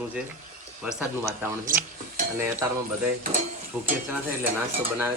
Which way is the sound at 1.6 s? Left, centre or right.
Right.